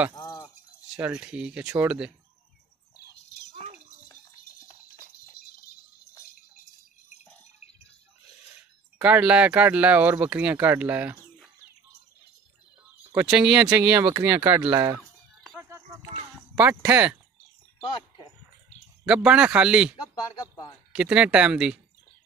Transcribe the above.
हाँ। चल ठीक है, छोड़ दे। काट लाया, काट लाया, और बकरियां काट लाया। को चंगियां चंगियां बकरियां काट लाया। पट्ठ है? पट्ठ। गब्बन है खाली? गब्बन गब्बन। कितने टाइम दी?